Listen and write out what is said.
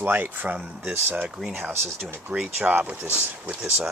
Light from this greenhouse is doing a great job with this.